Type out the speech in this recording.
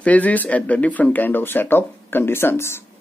phases at the different kind of set of conditions.